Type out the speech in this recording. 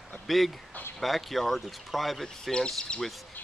A big backyard that's private, fenced with